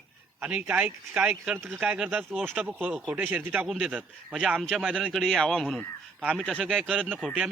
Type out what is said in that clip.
आणि काय काय करतात, व्हॉट्सअप खोट्या शर्ती टाकून देतात, म्हणजे आमच्या मैदानाकडे यावा म्हणून. आम्ही तसं काय करत नाही, खोटे आम्ही.